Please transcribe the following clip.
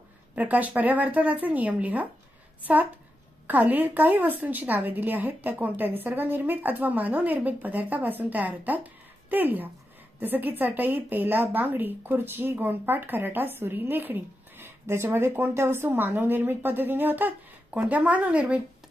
प्रकाश पर्यावर्तनाचे नियम लिहा. 7. खालील काही वस्तूंची नावे दिली आहेत, त्या कोणत्या निसर्गनिर्मित अथवा मानवनिर्मित पदार्थापासून तयार होतात ते लिहा. जसं की चटई, पेला, बांगडी, खुर्ची, गोंडपाट, खराटा, सुरी, लेखणी. त्याच्यामध्ये कोणत्या वस्तू मानवनिर्मित पद्धतीने होतात, कोणत्या मानवनिर्मित.